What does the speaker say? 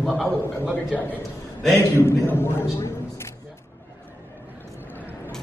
I love your jacket. Thank you. Yeah, Warriors.